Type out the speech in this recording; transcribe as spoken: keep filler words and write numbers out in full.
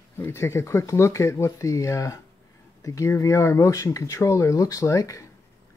We take a quick look at what the, uh, the Gear V R motion controller looks like.